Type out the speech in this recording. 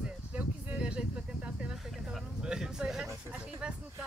É o que quiser. Se tiver jeito para cantar, se calhar vai cantar o nome. Não sei, acho que aí vai-se notar.